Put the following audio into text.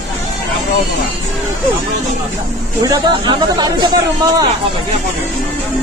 ওইটা তো আমরা তো বাড়িতে পারবো মামা।